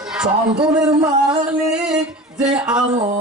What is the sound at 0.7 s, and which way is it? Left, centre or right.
Speech, centre.